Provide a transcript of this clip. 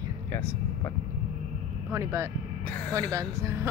Yes, what? Pony butt. Pony buns.